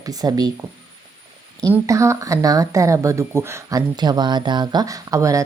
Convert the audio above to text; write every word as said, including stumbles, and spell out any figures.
ಅರ್ಪಿಸಬೇಕು. ಇಂತಹ ಅನಾಥರ ಬದುಕು ಅಂತ್ಯವಾದಾಗ ಅವರ.